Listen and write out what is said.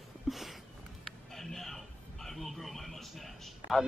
And now, I will grow my mustache.